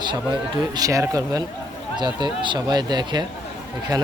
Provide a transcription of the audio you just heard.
সবাই একটু শেয়ার করবেন যাতে সবাই দেখে এখানে।